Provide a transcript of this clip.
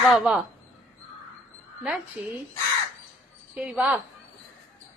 வா வா. என்னாச்சு? சரி வா.